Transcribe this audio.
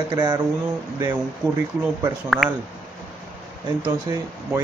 Crear uno de un currículum personal. Entonces voy